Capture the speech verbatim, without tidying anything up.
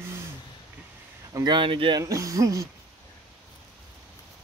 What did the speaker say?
I'm going again.